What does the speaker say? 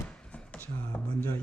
자, 먼저.